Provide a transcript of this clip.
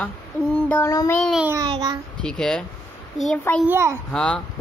इन दोनों में ही नहीं आएगा। ठीक है। ये 5 है। हाँ।